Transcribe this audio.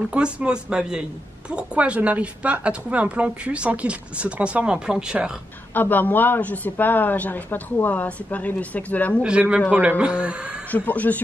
Le cosmos, ma vieille. Pourquoi je n'arrive pas à trouver un plan cul sans qu'il se transforme en plan cœur? Ah bah moi, je sais pas, j'arrive pas trop à séparer le sexe de l'amour. J'ai le même problème. Je